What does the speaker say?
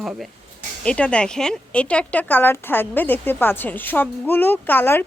হবে। এটা দেখেন, এটা একটা কালার থাকবে, দেখতে পাচ্ছেন সবগুলো কালার।